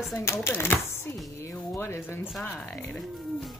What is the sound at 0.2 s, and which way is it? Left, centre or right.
Speech, left.